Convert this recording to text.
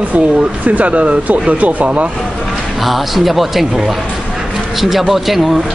府现在的做法吗？啊，新加坡政府啊，新加坡政府。